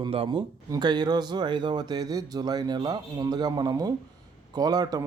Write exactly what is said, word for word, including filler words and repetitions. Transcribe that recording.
ఇంకా ఈరోజు ఐదవ తేదీ జూలై నెల. ముందుగా మనము కోలార్.